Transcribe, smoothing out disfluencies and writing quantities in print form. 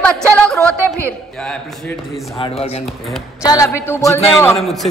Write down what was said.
बच्चे लोग रोते फिर। Yeah, I appreciate his hard work and चल अभी तू बोल दे। इन्होंने मुझसे।